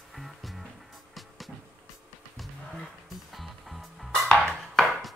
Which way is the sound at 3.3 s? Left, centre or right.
Centre.